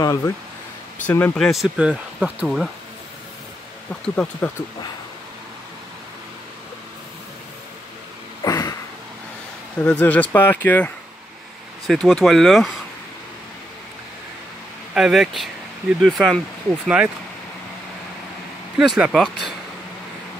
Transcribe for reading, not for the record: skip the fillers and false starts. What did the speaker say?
Enlevé. Puis c'est le même principe partout, là. Partout, partout, partout. Ça veut dire, j'espère que ces trois toiles-là, avec les deux fans aux fenêtres, plus la porte,